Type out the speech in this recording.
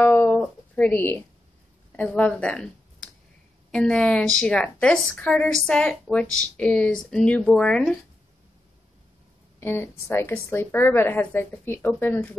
So pretty. I love them. And then she got this Carter set, which is newborn. And it's like a sleeper, but it has like the feet open with